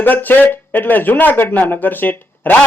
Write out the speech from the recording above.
જગત શેઠ એટલે જુનાગઢના નગર શેઠ.